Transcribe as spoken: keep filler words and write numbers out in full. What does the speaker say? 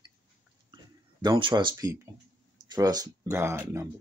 Don't trust people. Trust God, number